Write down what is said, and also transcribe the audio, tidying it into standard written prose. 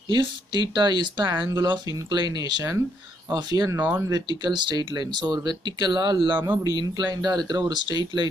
If theta is the angle of inclination of a non vertical straight line. So ஒரு வெர்டிக்கலாக இல்லாமல் அப்படி இன்க்ளைண்டாக இருக்கிற ஒரு ஸ்ட்ரெயிட் லைன்.